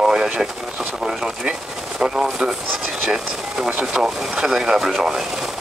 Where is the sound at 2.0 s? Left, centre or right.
Right.